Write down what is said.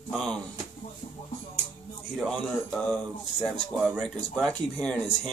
He the owner of Savage Squad Records, but I keep hearing it's him.